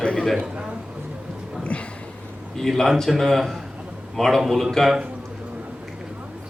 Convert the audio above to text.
ಆಗಿದೆ. ಈ ಲಾಂಛನ ಮಾಡೋ ಮೂಲಕ.